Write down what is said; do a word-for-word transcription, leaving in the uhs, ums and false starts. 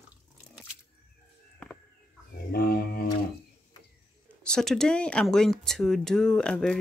So today I'm going to do a very